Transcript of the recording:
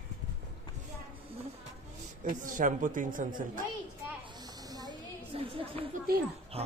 इस shampoo 3 Sunsilk. Sunsilk shampoo 3। हाँ।